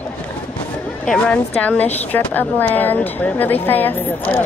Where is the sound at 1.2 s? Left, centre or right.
Left.